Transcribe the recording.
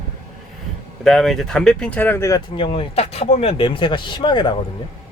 그 다음에 이제 담배 핀 차량들 같은 경우는 딱 타보면 냄새가 심하게 나거든요.